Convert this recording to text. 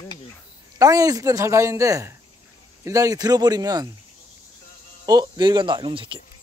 땅에 있을 때는 잘 다니는데 일단 이렇게 들어버리면 내려간다 이놈 새끼.